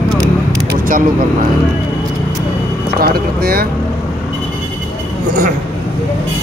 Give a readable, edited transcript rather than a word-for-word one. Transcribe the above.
और चालू करना है। स्टार्ट करते हैं।